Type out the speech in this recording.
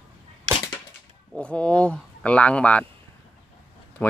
អូហូកម្លាំងបាទ។